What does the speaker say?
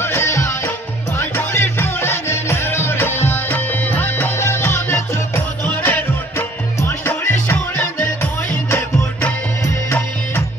(no speech)